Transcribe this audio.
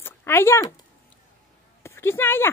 Eyes Krishna eyes.